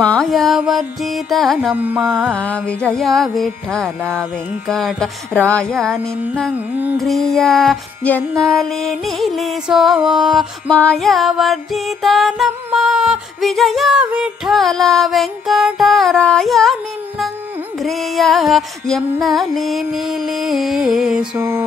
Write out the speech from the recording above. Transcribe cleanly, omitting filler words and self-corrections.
ಮಾಯಾವರ್ಜಿತ ನಮ್ಮ ವಿಜಯ ವಿಠಲ ವೆಂಕಟ ರಾಯ ನಿನ್ನಂಘ್ರಿಯ ಎನ್ನಲಿ ನಿಲ್ಲಿಸೋ. ಮಾಯಾವರ್ಜಿತ ನಮ್ಮ ವಿಜಯ ವಿಠಲ ವೆಂಕಟರಾಯ ನಿನ್ನಂಘ್ರಿಯ ಎನ್ನಲಿ ನಿಲ್ಲಿಸೋ.